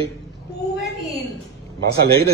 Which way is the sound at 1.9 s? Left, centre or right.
Right.